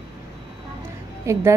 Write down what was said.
एकदा.